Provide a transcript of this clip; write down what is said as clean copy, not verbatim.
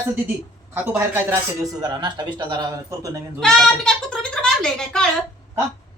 असेल तिथे खातो बाहेर काय तर आजच्या दिवस जरा नाश्ता बिष्टा जरा करतो नवीन जुना. का मी काय कुत्र मित्र मारलंय काय काळ? का?